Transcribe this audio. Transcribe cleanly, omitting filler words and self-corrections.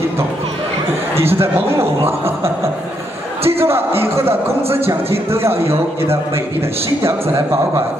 懂，你是在蒙我吗？记住了，以后的工资奖金都要由你的美丽的新娘子来保管。